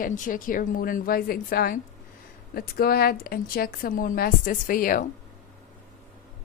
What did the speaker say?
Can check your moon and rising sign. Let's go ahead and check some more messages for you.